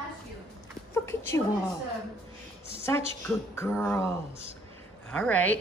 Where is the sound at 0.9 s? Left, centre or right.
Centre.